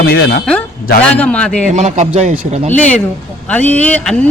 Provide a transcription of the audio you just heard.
మీదేనా? జాగా మాదే. ఏమైనా కబ్జా చేసిరా? లేదు, అది అన్ని.